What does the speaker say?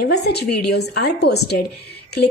Whenever such videos are posted, click.